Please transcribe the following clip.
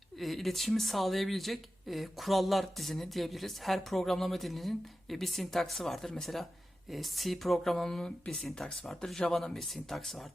İletişimi sağlayabilecek kurallar dizini diyebiliriz. Her programlama dilinin bir sintaksı vardır. Mesela C programlamanın bir sintaksı vardır. Java'nın bir sintaksı vardır.